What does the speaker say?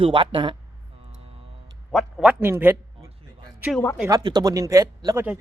คือวัดนะฮะ วัดนินเพชร ชื่อวัดเลยครับอยู่ตำบลนินเพชรแล้วก็จะ